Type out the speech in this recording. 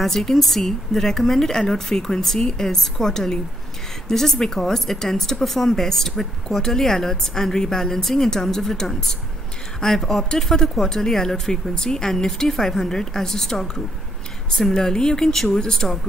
As you can see, the recommended alert frequency is quarterly. This is because it tends to perform best with quarterly alerts and rebalancing in terms of returns. I have opted for the quarterly alert frequency and Nifty 500 as a stock group. Similarly, you can choose a stock group.